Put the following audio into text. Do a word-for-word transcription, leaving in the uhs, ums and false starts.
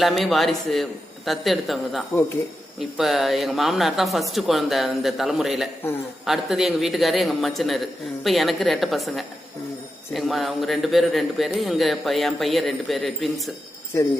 எல்லாமே வாரிசு தத்து எடுத்தவங்க தான். ஓகே. இப்ப எங்க மாமனார் தான் ஃபர்ஸ்ட் குழந்தை அந்த தலைமுறையில. அடுத்தது எங்க வீட்டுக்காரரு, எங்க மச்சனர். இப்ப எனக்கு ரெட்டை பசங்க. எங்க ம- அவங்க ரெண்டு பேரும் ரெண்டு பேரு, எங்க ப- என் பையன் ரெண்டு பேரு ட்வின்ஸ். சரிங்க.